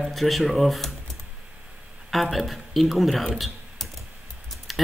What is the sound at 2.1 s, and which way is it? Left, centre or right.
Speech, centre.